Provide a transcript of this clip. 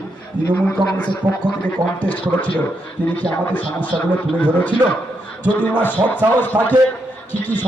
তৃণমূল কংগ্রেসের পক্ষ থেকে কন্টেস্ট করেছিল, তিনি কি আমাদের সমস্যাগুলো তুলে ধরেছিল? যদি ওনার সৎ সাহস থাকে, কি কি?